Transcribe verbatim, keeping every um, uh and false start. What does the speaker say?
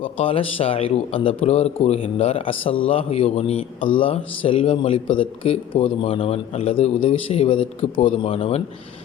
வகால ஷாயிரு, அந்த புலவர் கூறுகின்றார், அசல்லாஹ் யுக்னி, அல்லாஹ் செல்வம் அளிப்பதற்கு போதுமானவன் அல்லது உதவி செய்வதற்கு போதுமானவன்.